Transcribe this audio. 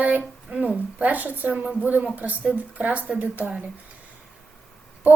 Ну, перше, це ми будемо красти деталі.